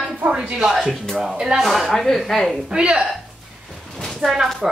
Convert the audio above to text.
I could probably do like Chicking you out. 11. I do 8. Let me do it. Is there enough for